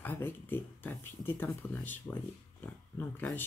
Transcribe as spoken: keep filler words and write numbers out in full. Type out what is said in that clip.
Avec des papiers, des tamponnages, vous voyez. Là. Donc là,